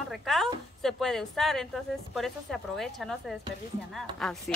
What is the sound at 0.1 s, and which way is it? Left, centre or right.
Speech, centre.